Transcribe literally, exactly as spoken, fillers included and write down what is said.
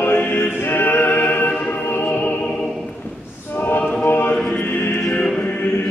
И землю сотворивый.